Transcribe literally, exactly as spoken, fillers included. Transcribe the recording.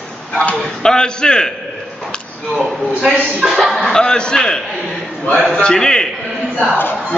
二十四，二十四，起立。